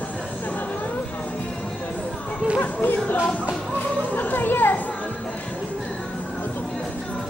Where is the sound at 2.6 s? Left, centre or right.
Left.